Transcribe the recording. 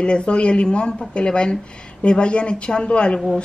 Les doy el limón para que le vayan echando al gusto.